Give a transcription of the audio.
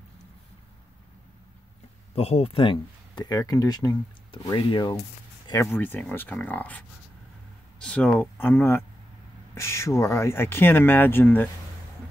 The whole thing, the air conditioning, the radio, everything was coming off. So I'm not sure. I can't imagine that.